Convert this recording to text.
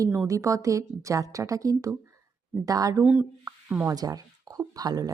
এই নদীপথের যাত্রাটা কিন্তু দারুণ মজার, খুব ভালো লাগে।